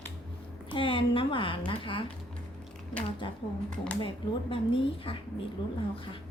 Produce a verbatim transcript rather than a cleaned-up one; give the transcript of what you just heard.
แทนน้ำหวานนะคะ เราจะผงผงแบบรูทแบบนี้ค่ะบีทรูทเราค่ะ